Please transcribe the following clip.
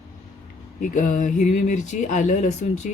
हिरवी मिरची, आलं लसूणची.